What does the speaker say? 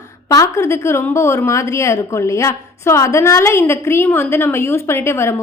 பார்க்குறதுக்கு ரொம்ப ஒரு மாதிரியாக இருக்கும் இல்லையா? ஸோ அதனால் இந்த க்ரீம் வந்து நம்ம யூஸ் பண்ணிகிட்டே வரும்போது.